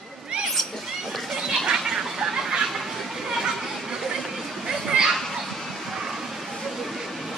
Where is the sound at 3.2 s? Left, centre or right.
Centre.